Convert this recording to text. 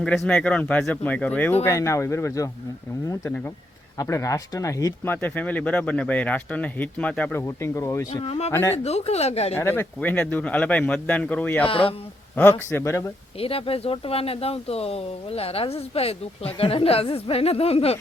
કોંગ્રેસમાં કરો ને ભાજપમાં કરો, એવું કાંઈ ના હોય, બરાબર? જો હું તને કહું, આપણે રાષ્ટ્રના હિત માટે ફેમિલી, બરાબર ને ભાઈ? રાષ્ટ્રના હિત માટે આપણે વોટિંગ કરવું હોય છે. આમાં પછી દુઃખ લગાડી. અરે ભાઈ, કોઈને દૂર, અરે ભાઈ, મતદાન કરવું એ આપણો હક છે, બરાબર? હીરાભાઈ જોટવાને દઉં તો ઓલા રાજેશભાઈ દુઃખ લગાડે, રાજેશભાઈ ને દઉં તો.